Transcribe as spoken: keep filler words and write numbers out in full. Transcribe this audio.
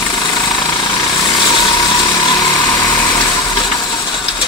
(no speech)